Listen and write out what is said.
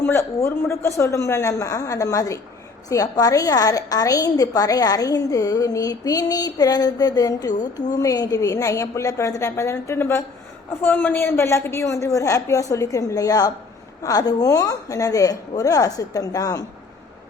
ஊர் முழுக்க சொல்கிறோம்ல நம்ம, அந்த மாதிரி. சரி, பறை அரைந்து பறை அரைந்து நீ பீனி பிறந்தது என்று தூய்மை வேண்டுவே. என்ன, என் பிள்ளை பிறந்துட்டேன் பிறந்துட்டு நம்ம ஃபோன் பண்ணி நம்ம எல்லாக்கிட்டையும் வந்து ஒரு ஹாப்பியாக சொல்லிக்கிறோம் இல்லையா? அதுவும் என்னது, ஒரு அசுத்தம் தான்.